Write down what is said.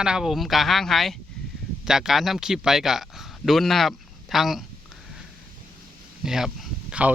นะครับผมกะห่างหาย จากการทำคลิปไปกะดุนนะครับทาง นี่ครับเขา